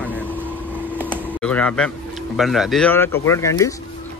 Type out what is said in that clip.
देखो यहाँ पे बन रहा है। These are coconut candies.